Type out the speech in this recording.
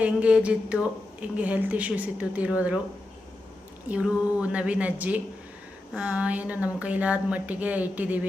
ಹೆಂಗೆ ಏಜ್ ಇತ್ತು, ಹೆಂಗೆ ಹೆಲ್ತ್ ಇಶ್ಯೂಸ್ ಇತ್ತು, ತೀರೋದ್ರು. ಇವರು ನವೀನ್ ಅಜ್ಜಿ. ಏನು ನಮ್ಮ ಕೈಲಾದ ಮಟ್ಟಿಗೆ ಇಟ್ಟಿದ್ದೀವಿ.